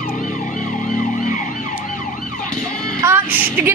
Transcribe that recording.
Shh, get